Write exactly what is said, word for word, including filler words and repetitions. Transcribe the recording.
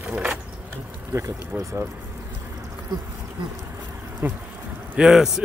Voice. You gotta cut the voice out. Yes.